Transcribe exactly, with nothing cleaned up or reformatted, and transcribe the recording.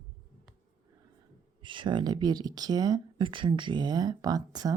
Şöyle bir, iki, üçüncüye battım.